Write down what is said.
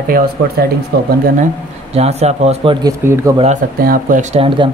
Hotspot settings को open करना है, जहाँ से आप हॉटस्पॉट की स्पीड को बढ़ा सकते हैं। आपको एक्सटेंड